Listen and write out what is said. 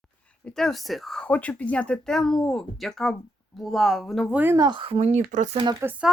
Вітаю всіх! Хочу підняти тему, яка була в новинах. Мені про це написали.